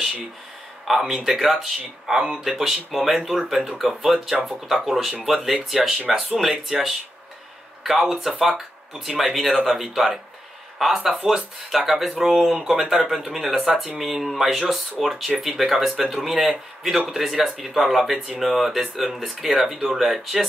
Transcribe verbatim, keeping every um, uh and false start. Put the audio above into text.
Și am integrat și am depășit momentul, pentru că văd ce am făcut acolo și îmi văd lecția și mi-asum lecția și caut să fac puțin mai bine data viitoare. Asta a fost. Dacă aveți vreun comentariu pentru mine, lăsați-mi mai jos orice feedback aveți pentru mine. Video cu trezirea spirituală îl aveți în, în descrierea videoului acesta.